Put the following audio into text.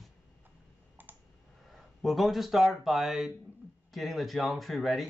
We're going to start by getting the geometry ready.